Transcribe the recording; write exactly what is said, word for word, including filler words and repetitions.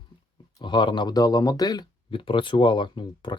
Гарна вдала модель. Відпрацювала, ну,